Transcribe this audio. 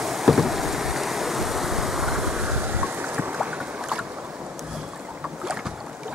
(no speech)